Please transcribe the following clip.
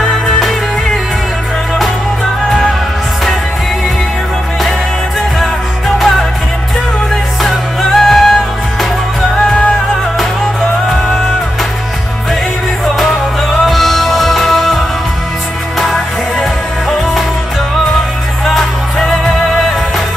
I need you here. I'm trying to hold on, standing here, open hands, and I know I can't do this alone. Hold on, hold on, baby, hold on to my hand. Hold on to my hand.